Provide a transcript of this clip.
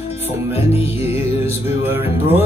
For many years we were embroiled.